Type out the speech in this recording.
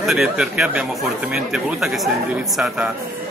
Del perché abbiamo fortemente voluto che sia indirizzata